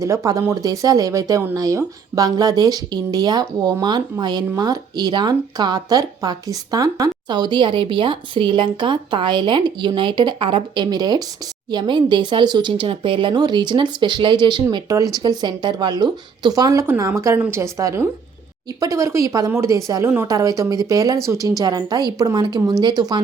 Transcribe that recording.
13 దేశాలు ఏవైతే ఉన్నాయో Bangladesh, India, Oman, Myanmar, Iran, Qatar, Pakistan, Saudi Arabia, Sri Lanka, Thailand, United Arab Emirates, Yemen దేశాలు సూచించిన పేర్లను regional specialisation meteorological centre వాళ్ళు తుఫాన్లకు నామకరణం చేస్తారు. ఇప్పటి వరకు ఈ 13 దేశాలు 169 పేర్లను సూచించారంట. ఇప్పుడు మనకి ముందే తుఫాన్.